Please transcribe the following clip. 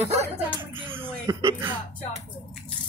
All the time we're giving away free hot chocolate.